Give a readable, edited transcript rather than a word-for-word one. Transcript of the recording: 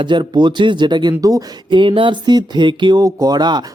2025, যেটা কিন্তু এনআরসি থেকেও করা।